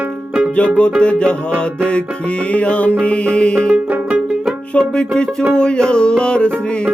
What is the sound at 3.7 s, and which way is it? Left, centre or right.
Music, right.